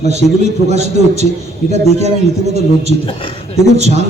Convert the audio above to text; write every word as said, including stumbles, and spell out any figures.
বা সেগুলোই প্রকাশিত হচ্ছে, এটা দেখে আমি রীতিমতো লজ্জিত। দেখুন।